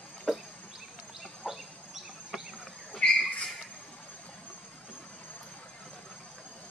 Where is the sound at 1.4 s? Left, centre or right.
Centre.